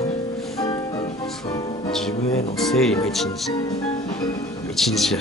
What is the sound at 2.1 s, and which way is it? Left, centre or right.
Speech, left.